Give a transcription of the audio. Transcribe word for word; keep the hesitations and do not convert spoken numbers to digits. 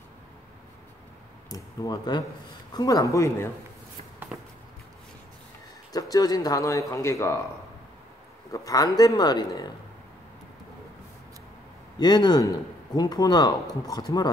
네, 넘어갈까요? 큰 건 안 보이네요. 짝지어진 단어의 관계가 그러니까 반대말이네요. 얘는 공포나 공포 같은 말.